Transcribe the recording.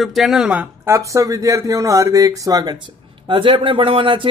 ચેનલમાં આપ સૌ વિદ્યાર્થીઓનું હાર્દિક સ્વાગત છે. આજે આપણે ભણવાના છીએ.